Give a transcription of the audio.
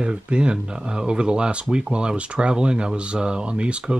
Have been over the last week while I was traveling. I was on the East Coast.